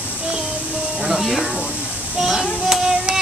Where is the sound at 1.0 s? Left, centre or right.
Centre.